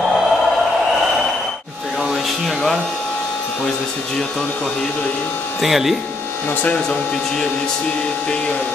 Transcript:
Vou pegar um lanchinho agora, depois desse dia todo corrido aí. Tem ali? Não sei, nós vamos pedir ali se tem.